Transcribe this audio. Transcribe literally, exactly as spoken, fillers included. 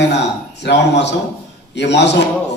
శ్రావణ మాసం. ఈ మాసంలో.